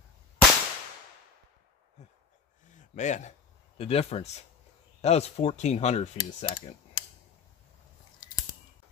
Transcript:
Man, the difference. That was 1,400 feet a second.